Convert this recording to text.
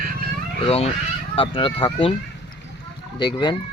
এবং আপনারা থাকুন, দেখবেন।